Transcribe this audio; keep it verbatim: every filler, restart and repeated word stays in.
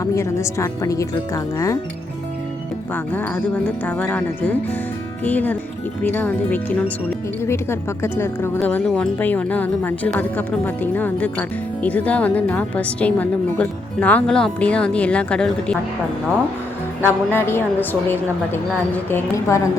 மாமியார் வந்து ஸ்டார்ட் பண்ணிக்கிட்டு இருக்காங்க. வைப்பாங்க, அது வந்து தவறானது. கீழே இப்படி தான் வந்து வைக்கணும்னு சொல்லி எங்கள் வீட்டுக்கார் பக்கத்தில் இருக்கிறவங்க வந்து ஒன் பை ஒன்னாக வந்து மஞ்சள், அதுக்கப்புறம் பார்த்திங்கன்னா வந்து க இதுதான் வந்து நான் ஃபஸ்ட் டைம் வந்து முகர். நாங்களும் அப்படி தான் வந்து எல்லா கடவுள்கிட்டையும் ஸ்டார்ட் பண்ணோம். நான் முன்னாடியே வந்து சொல்லியிருந்தேன் பார்த்தீங்களா, அஞ்சு தேங்காய் பார் வந்து.